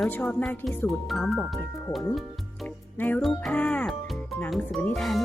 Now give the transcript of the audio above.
ชอบมากที่สุดพร้อมบอกเหตุผล ในรูปภาพ หนังสือนิทาน